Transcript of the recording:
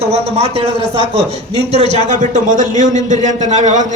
ಒಂದು ಮಾತು ಹೇಳಿದ್ರೆ ಸಾಕು, ನಿಂತಿರೋ ಜಾಗ ಬಿಟ್ಟು ಮೊದಲು ನೀವು ನಿಂದಿರಿ ಅಂತ ನಾವ್ ಯಾವಾಗ.